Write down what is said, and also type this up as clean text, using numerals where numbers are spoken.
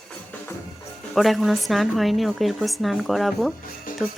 ওর এখনও স্নান হয়নি, ওকে এরপর স্নান করাবো। তো।